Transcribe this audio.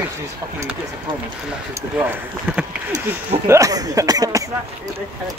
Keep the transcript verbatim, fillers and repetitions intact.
Just fucking gets a promise to matches the glove. Just.